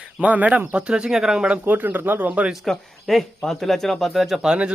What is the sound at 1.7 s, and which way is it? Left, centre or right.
Speech, right.